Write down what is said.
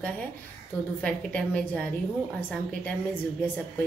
है। तो दोपहर के टाइम में जा रही हूँ और शाम के टाइम में जुबिया सबको।